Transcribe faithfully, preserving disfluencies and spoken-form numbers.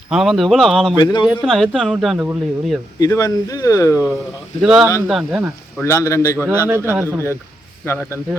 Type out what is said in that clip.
ஆனால் வந்து எவ்வளோ ஆழமா இதுல வந்து- எத்தனை எத்தனை நூற்றாண்டு உரிய உரியது? இது வந்து இருபதாம் நூற்றாண்டு என்ன? ஒல்லாந்தரண்டைக்கு வந்து இருபதாம் எத்தனை வருஷம்? காலகட்டம்.